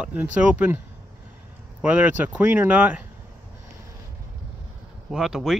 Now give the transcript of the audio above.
And it's open. Whether it's a queen or not, we'll have to wait.